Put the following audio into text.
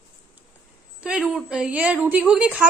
তুমি রুটি ঘুগনি খাবে?